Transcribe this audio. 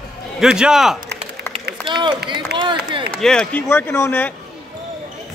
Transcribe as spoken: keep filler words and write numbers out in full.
Good job. Let's go. Keep working. Yeah, keep working on that.